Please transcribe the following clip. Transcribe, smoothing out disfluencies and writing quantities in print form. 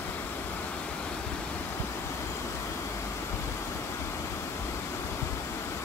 (no speech)